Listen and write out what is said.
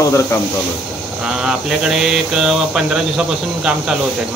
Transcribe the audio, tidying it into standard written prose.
अगोदर काम चालू होतं? आपल्याकडे एक 15 दिवसापासून काम चालू होतं.